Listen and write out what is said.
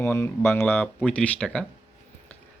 সমান বাংলা 35 টাকা।